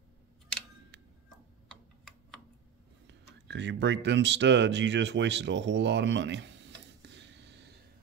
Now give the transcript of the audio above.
Because you break them studs, you just wasted a whole lot of money.